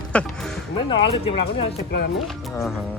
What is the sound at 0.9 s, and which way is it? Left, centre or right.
Speech, left.